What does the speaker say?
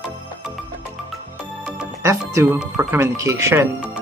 F2 for communication.